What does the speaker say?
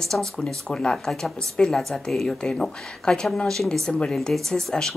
གྲངས་གུན་ནི་སྐོར་ལ་བཀའ་ཁྱབ་སྤེལ་ལ་མཛད་དེ་ཡོད་དེ་ནོག། བཀའ་ཁྱབ་ནང་བཞིན་ཌི་སེམ་བར་རི་ཟླའི་ཚེས་